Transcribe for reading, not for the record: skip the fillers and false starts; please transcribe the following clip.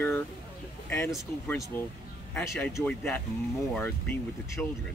And a school principal. Actually, I enjoyed that more, being with the children.